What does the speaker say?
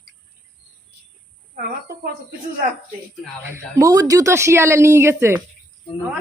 আমার তো কত কিছু যাচ্ছে। বহুত জুতো শিয়ালে নিয়ে গেছে। আমার।